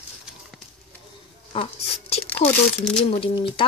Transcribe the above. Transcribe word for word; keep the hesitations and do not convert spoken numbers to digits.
아, 스티커도 준비물입니다.